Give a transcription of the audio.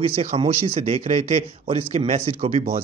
इसे खामोशी से देख रहे थे और इसके मैसेज को भी बहुत।